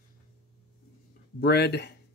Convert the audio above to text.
Bread.